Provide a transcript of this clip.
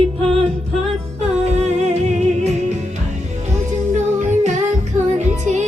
ผ่านพัดไป เราจึงรู้ว่ารักคนที่